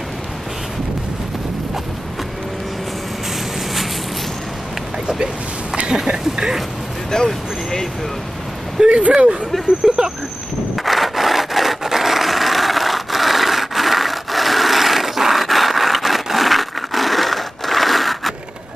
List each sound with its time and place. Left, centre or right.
6.1 s a sound: right
7.1 s speech: centre
8.7 s speech: right
9.8 s speech: right
10.8 s sawing: centre
11.8 s a sound: centre